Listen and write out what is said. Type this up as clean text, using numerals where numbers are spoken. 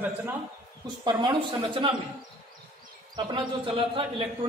संरचना, उस परमाणु संरचना में अपना जो चला था इलेक्ट्रॉन।